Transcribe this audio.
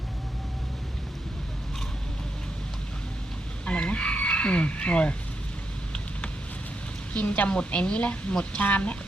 อร่อยไหม อืมอร่อย กินจะหมดไอ้นี้แล้วหมดชามแล้ว